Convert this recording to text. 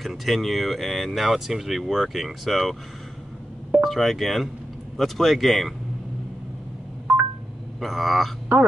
Continue, and now it seems to be working. So let's try again. Let's play a game. Ah.